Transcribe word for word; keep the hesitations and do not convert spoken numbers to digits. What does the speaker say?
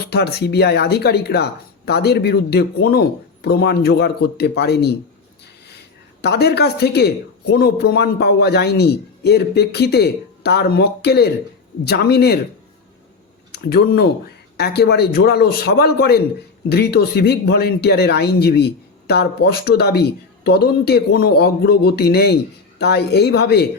সংস্থার সিবিআই আধিকারিকরা তাদের বিরুদ্ধে কোনো প্রমাণ জোগাড় করতে পারেনি, তাদের কাছ থেকে কোনো প্রমাণ পাওয়া যায়নি। এর প্রেক্ষিতে তার মক্কেলের জামিনের জন্য একেবারে জোরালো সওয়াল করেন ধৃত সিভিক ভলেন্টিয়ারের আইনজীবী। তার স্পষ্ট দাবি, তদন্তে কোনো অগ্রগতি নেই, তাই এইভাবে।